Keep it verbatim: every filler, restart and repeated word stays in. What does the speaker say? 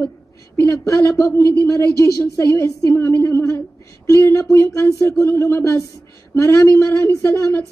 Pinagpala po akong hindi ma-radiation sa U S T, mga minamahal. Clear na po yung cancer ko nung lumabas. Maraming maraming salamat.